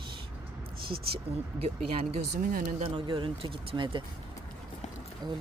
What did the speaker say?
Hiç yani gözümün önünden o görüntü gitmedi. Öyle.